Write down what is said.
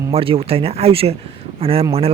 જેવું થઈને આવ્યું છે અને મને.